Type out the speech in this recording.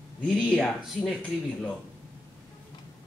Diría, sin escribirlo.